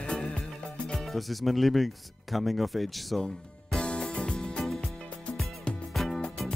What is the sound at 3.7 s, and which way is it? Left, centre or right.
Music, centre.